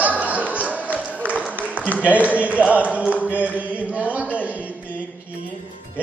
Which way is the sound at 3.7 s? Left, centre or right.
Right.